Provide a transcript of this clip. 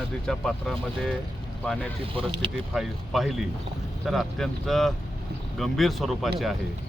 नदीच्या पात्रामध्ये पाण्याची परिस्थिती पाहिली तर अत्यंत गंभीर स्वरूपाची आहे.